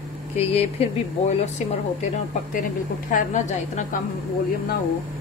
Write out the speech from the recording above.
कि ये फिर भी बॉयल और सिमर होते रहें और पकते रहें, बिल्कुल ठहर ना जाए, इतना कम वॉल्यूम ना हो।